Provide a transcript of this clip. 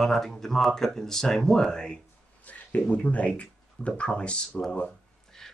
On adding the markup in the same way, it would make the price lower.